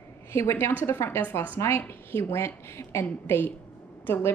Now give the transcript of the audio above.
He went down to the front desk last night. He went and they delivered.